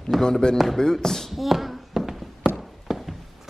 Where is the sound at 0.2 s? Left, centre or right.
Centre.